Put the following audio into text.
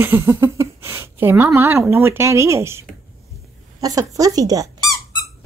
Say, Mama, I don't know what that is. That's a fuzzy duck.